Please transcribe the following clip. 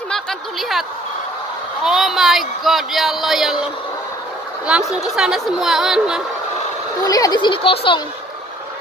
Makan tuh lihat. Oh my God, ya Allah, ya Allah. Langsung ke sana semua. Tuh lihat di sini kosong.